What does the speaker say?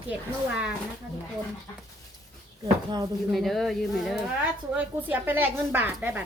เก็บเมื่อวานนะคะทุกคน เกิดข่าว ยืมไปเด้อยืมไปเด้อ สวยกูเสียไปแลกเงินบาทได้บัด